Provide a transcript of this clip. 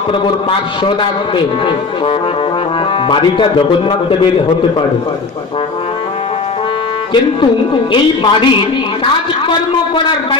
মহাপ্রভুর পার্শ্বদ আসবে। বাড়িটা জগন্নাথ দেবের হতে পারে, কিন্তু এই বাড়ির কাজকর্ম করার।